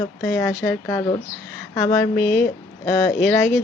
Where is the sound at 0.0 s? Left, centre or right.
Centre.